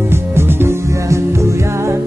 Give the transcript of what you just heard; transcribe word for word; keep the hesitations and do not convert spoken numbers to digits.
Duyan-duyan.